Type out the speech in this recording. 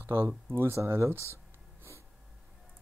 نختار rules and alerts.